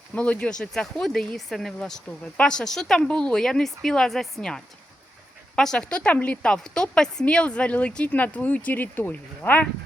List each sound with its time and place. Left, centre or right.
0.1 s speech: centre